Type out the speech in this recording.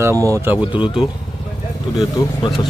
Kita mau cabut dulu tuh. Itu dia tuh proses.